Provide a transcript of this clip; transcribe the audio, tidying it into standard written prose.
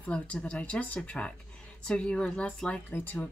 Flow to the digestive tract, so you are less likely to